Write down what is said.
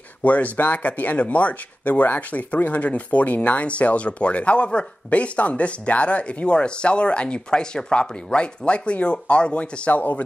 Whereas back at the end of March, there were actually 349 sales reported. However, based on this data, if you are a seller and you price your property right, likely you are going to sell over